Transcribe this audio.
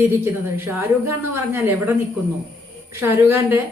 ഇരിക്കുന്നത്. ഷാരൂഖ് ഖാൻ എന്ന് പറഞ്ഞാൽ എവിടെ നിൽക്കുന്നു? ഷാരൂഖ് ഖാന്റെ